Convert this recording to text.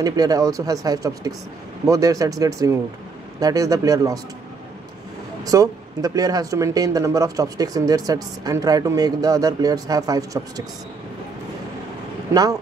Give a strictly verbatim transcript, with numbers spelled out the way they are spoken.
Any player also has five chopsticks, both their sets gets removed. That is, the player lost. So the player has to maintain the number of chopsticks in their sets and try to make the other players have five chopsticks. Now.